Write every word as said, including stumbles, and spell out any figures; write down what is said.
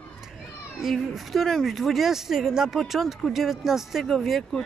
I w którymś dwudziestym, na początku dziewiętnastego wieku.